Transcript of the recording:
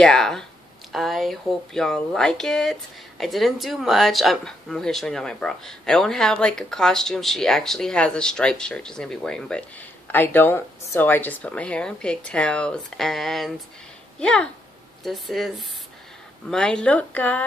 Yeah, I hope y'all like it. I didn't do much. I'm here showing y'all my bra. I don't have like a costume. She actually has a striped shirt she's gonna be wearing, but I don't. So I just put my hair in pigtails, and yeah, this is my look, guys.